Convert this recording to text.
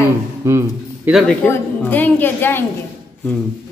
इधर देखिए। देंगे जाएंगे।